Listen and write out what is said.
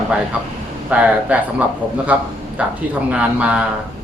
ไปครับ แต่สำหรับผมนะครับ จากที่ทำงานมา